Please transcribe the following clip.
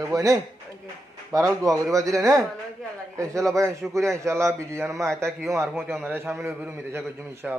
Óibo né? Baral dua goríba dile né? Incállah bái, cúkuriya, incállah video yián ma aita kiyó ar fúnti onora cámil óibo, umid acá goijjum incállah.